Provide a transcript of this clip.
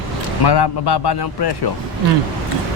Mababa ng presyo.